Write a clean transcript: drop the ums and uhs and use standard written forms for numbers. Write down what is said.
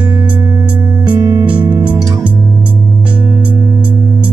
(no speech)